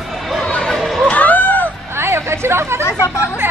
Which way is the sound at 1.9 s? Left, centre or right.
Right.